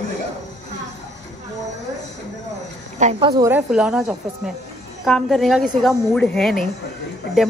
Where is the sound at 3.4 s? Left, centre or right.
Centre.